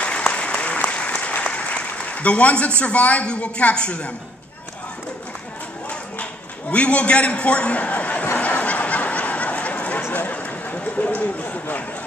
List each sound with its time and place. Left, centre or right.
0.3 s applause: left
2.8 s a man's voice: left
6.7 s a man's voice: left
8.4 s snicker: left
10.1 s a sound: left